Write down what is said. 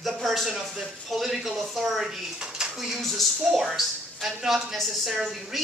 the person of the political authority who uses force and not necessarily.